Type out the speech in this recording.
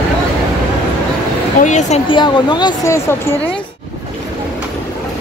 Oye, Santiago, no hagas eso, ¿quieres?